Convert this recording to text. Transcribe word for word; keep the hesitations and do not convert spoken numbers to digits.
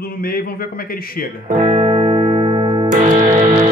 No meio, vamos ver como é que ele chega.